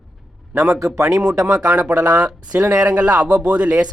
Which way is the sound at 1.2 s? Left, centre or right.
Centre.